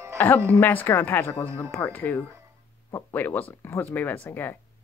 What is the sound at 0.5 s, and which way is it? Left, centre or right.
Speech, left.